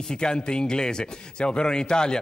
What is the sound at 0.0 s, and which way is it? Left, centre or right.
A man's voice, centre.